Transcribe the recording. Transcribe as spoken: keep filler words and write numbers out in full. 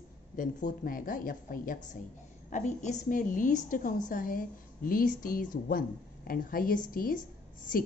Then fourth में आएगा F I X I. अभी इसमें लीस्ट कौन सा है? Least is one and highest is six.